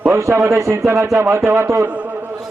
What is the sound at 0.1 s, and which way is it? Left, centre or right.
Speech, right.